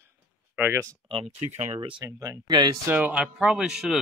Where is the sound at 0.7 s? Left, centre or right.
Right.